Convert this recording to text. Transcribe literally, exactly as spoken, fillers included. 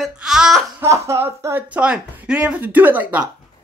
Ah, third time. You don't even have to do it like that.